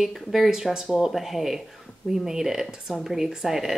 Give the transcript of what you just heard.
Very stressful, but hey, we made it, so I'm pretty excited.